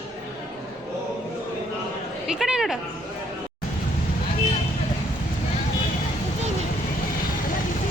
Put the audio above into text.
ಈ ಕಡೆ ನೋಡು.